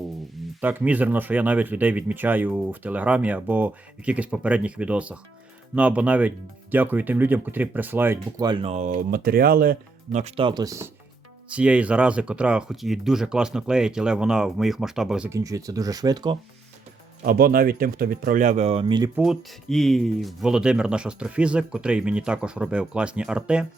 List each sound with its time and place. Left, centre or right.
0.6 s speech: centre
17.2 s speech: right; by 19.1 s centre
19.1 s speech: centre